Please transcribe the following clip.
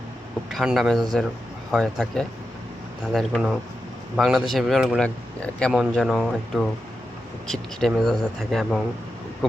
খুব ঠান্ডা মেজাজের হয়ে থাকে। তাদের কোনো বাংলাদেশের বিড়ালগুলো কেমন যেন একটু খিটখিটে মেজাজে থাকে এবং খুব।